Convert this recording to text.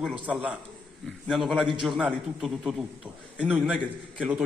Quello sta là. Ne hanno parlato i giornali, tutto, tutto, tutto. E noi non è che lo togliamo.